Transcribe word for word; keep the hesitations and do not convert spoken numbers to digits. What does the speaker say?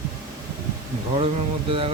গরমের মধ্যে দেখো।